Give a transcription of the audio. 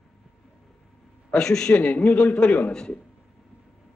Ощущение неудовлетворенности.